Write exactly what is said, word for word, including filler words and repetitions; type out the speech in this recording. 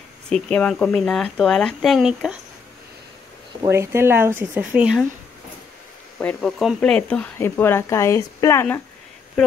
Así que van combinadas todas las técnicas. Por este lado, si se fijan, cuerpo completo, y por acá es plana. Pero